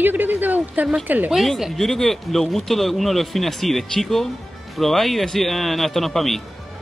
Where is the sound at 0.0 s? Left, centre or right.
Right.